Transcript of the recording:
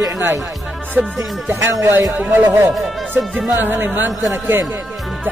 Fiicnaay sabdi imtixaan waaye kuma laho, sabdi ma ahane maantana keen.